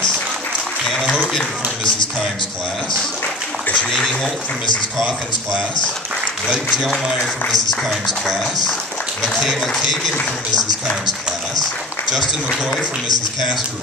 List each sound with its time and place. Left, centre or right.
3.9 s speech: centre
6.7 s speech: centre